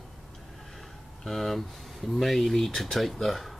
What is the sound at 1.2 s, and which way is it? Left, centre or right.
Speech, centre.